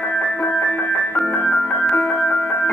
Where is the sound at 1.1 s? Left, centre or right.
Centre.